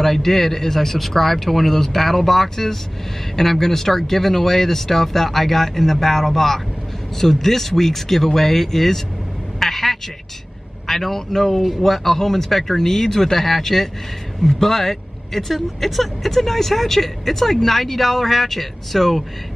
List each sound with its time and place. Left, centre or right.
0.0 s speech: centre
9.6 s a sound: centre
10.9 s speech: centre